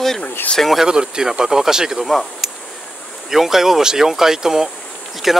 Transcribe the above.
がいるのに1500ドルっていうのはバカバカしいけど、まあ4回応募して4回とも行けな。